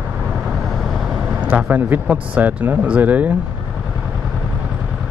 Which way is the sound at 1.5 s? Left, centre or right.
Right.